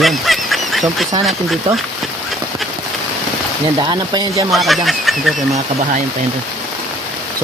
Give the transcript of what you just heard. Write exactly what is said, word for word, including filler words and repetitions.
Yan. So umpisa natin dito. Yan, daanan pa yan dyan mga kajams. Ito, may mga kabahayan pa yan doon. So